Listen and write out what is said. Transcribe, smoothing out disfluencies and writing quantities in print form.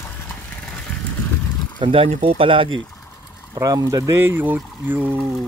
Tandaan niyo po palagi, from the day you